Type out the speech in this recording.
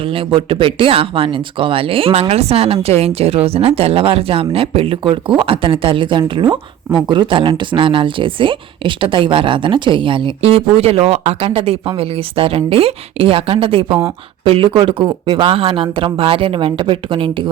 బొట్టు పెట్టి ఆహ్వానించుకోవాలి. మంగళ స్నానం చేయించే రోజున తెల్లవారుజామునే పెళ్లి కొడుకు అతని తల్లిదండ్రులు ముగ్గురు తలంటు స్నానాలు చేసి ఇష్టదైవారాధన చేయాలి. ఈ పూజలో అఖండ దీపం వెలిగిస్తారండి. ఈ అఖండ దీపం పెళ్లి కొడుకు వివాహానంతరం భార్యను వెంట పెట్టుకుని ఇంటికి